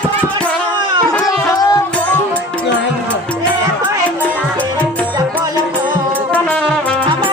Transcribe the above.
আমার।